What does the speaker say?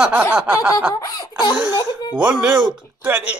1-0. Daddy.